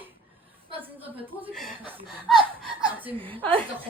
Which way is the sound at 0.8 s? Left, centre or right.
Centre.